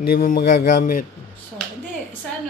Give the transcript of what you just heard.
Hindi mo magagamit. So, hindi, sa ano,